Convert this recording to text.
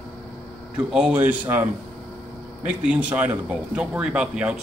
To always make the inside of the bowl. Don't worry about the outside.